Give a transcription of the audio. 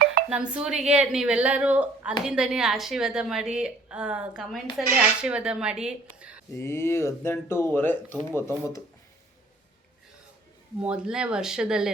ನಮ್ಮ ಸೂರಿಗೆ ನೀವೆಲ್ಲರೂ ಅಲ್ಲಿಂದನೇ ಆಶೀರ್ವಾದ ಮಾಡಿ, ಕಮೆಂಟ್ಸಲ್ಲೇ ಆಶೀರ್ವಾದ ಮಾಡಿ. ಈ 18.5 99. ಮೊದಲನೇ ವರ್ಷದಲ್ಲೇ.